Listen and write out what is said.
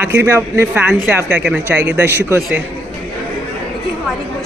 आखिर में अपने फैन से आप क्या कहना चाहेंगे, दर्शकों से? देखिए, हमारी।